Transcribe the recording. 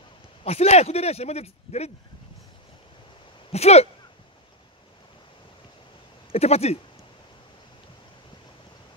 Accélère, coup de rein, changement de rythme. Bouffe-le. Et t'es parti.